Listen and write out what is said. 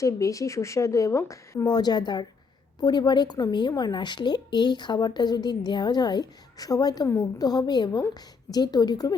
বেশি সুস্বাদু এবং মজাদার। পরিবারে কোনো মেহমান আসলে এই খাবারটা যদি দেওয়া যায়, সবাই তো মুগ্ধ হবে এবং যে তৈরি করবে।